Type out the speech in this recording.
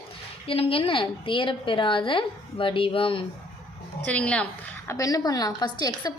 இது நமக்கு என்ன? தேரப்பெறாத வடிவம். சரிங்களா? அப்போ என்ன பண்ணலாம்? ஃபஸ்ட்டு எக்ஸை.